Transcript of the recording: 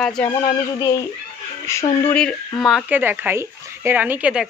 যেমন আমি যদি এই সুন্দরীর মাকে দেখাই, এই রানীকে দেখাই।